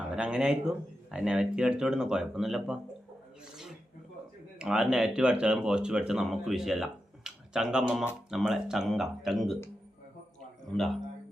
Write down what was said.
അവരങ്ങനെ ആയിരിക്കും. അത് നെഗറ്റീവ് അടിച്ചോടുന്നു, കുഴപ്പമൊന്നുമില്ലപ്പോൾ. ആര് നെഗറ്റീവ് അടിച്ചാലും പോസിറ്റീവ് അടിച്ചാലും നമുക്ക് വിഷയമല്ല. ചങ്കമ്മമ്മ നമ്മളെ ചങ്ക് എന്താ.